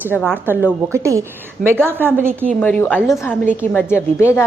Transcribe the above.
వార్తల్లో ఒకటి మెగా ఫ్యామిలీకి మరియు అల్లు ఫ్యామిలీకి మధ్య విభేదాలు.